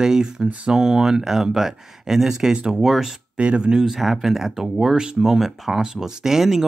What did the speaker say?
Safe and so on. But in this case, the worst bit of news happened at the worst moment possible. Standing